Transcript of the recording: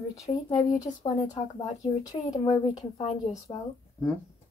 Retreat. Maybe you just want to talk about your retreat and where we can find you as well.